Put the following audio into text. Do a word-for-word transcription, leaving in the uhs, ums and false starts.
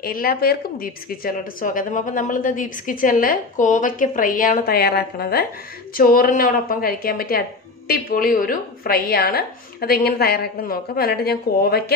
എല്ലാ പേർക്കും ദീപ്സ് കിച്ചണിലോട്ട് സ്വാഗതം. അപ്പം നമ്മളിന്ന് ദീപ്സ് കിച്ചണിൽ കോവയ്ക്ക ഫ്രൈ ആണ് തയ്യാറാക്കണത്. ചോറിനോടൊപ്പം കഴിക്കാൻ പറ്റിയ അടിപൊളി ഒരു ഫ്രൈ ആണ്. അതെങ്ങനെ തയ്യാറാക്കണം നോക്കാം. അതിനായിട്ട് ഞാൻ കോവയ്ക്ക